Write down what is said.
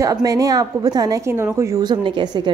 अब मैंने आपको बताना है कि इन दोनों को यूज़ हमने कैसे करना।